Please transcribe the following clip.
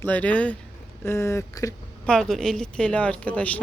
40 pardon 50 TL arkadaşlar.